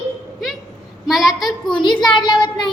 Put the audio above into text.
मला तर कोणीच लाड लावत नाही.